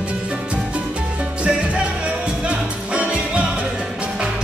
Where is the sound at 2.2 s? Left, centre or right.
Right.